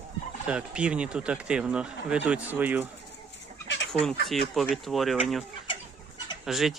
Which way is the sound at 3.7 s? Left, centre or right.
Left.